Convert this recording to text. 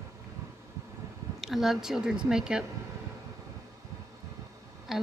I love children's makeup. I